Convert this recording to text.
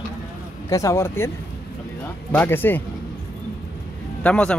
¿Qué sabor tiene? Calidad. Va que sí. Estamos en